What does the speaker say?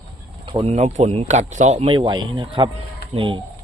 ทนน้ำฝนกัดเซาะไม่ไหวนะครับ นี่